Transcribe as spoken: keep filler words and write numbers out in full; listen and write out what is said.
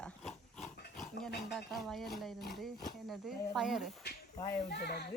இங்கே நண்டாக்கா வயல்ல இருந்து என்னது பயறு. பாய விட்டுடாது.